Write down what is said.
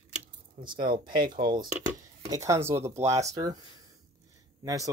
It's got little peg holes. It comes with a blaster. Nice.